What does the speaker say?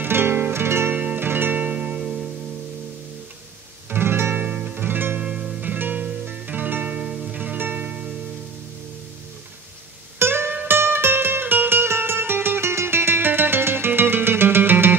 (no speech)